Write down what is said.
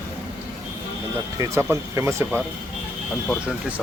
त्यांचा ठेचा पण फेमस आहे फार. अनफॉर्च्युनेटली.